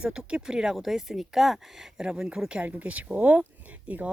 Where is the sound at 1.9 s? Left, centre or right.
Centre.